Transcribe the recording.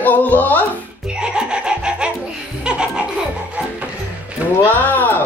Olaf? Wow.